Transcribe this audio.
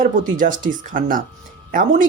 বিচারপতি জাস্টিস খান্না। এমনই।